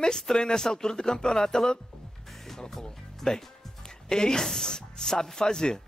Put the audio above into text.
É estranho nessa altura do campeonato, ela falou? Bem, ex sabe fazer.